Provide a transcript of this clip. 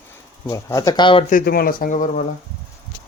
बरं, आता काय वाटतंय तुम्हाला, सांगा बरं मला.